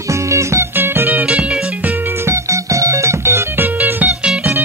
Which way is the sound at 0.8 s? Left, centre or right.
Right.